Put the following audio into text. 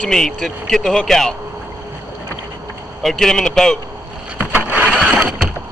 To me to get the hook out or get him in the boat.